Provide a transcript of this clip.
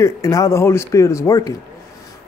And how the Holy Spirit is working.